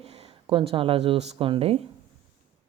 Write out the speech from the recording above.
కొంచెం అలా చూసుకోండి.